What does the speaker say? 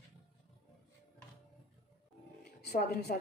स्वाद अनुसार।